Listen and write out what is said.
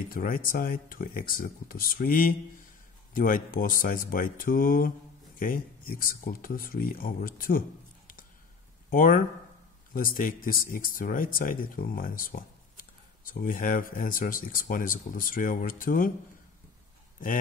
To right side, 2x is equal to 3. Divide both sides by 2. Okay, x equal to 3 over 2. Or let's take this x to right side, it will minus 1. So we have answers x1 is equal to 3 over 2.